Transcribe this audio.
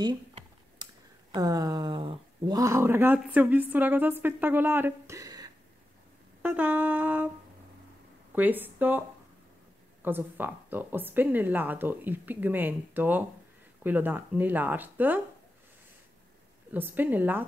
Wow ragazzi, ho visto una cosa spettacolare. Ta-da! Questo cosa ho fatto? Ho spennellato il pigmento, quello da nail art, l'ho spennellato.